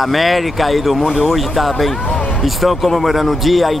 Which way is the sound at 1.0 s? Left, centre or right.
Centre.